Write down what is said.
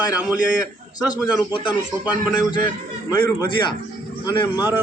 રામોલિયાએ સરસ મજાનું પોતાનું સોપાન બનાવ્યું છે, મયુર ભજીયા. અને મારા.